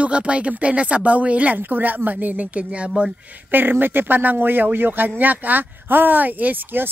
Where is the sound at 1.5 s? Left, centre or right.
Right.